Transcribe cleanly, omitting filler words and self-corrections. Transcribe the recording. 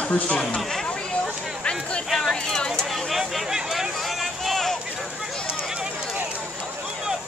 First down. How are you? I'm good. How are you?